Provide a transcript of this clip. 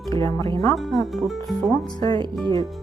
Маргіната, тут сонце і.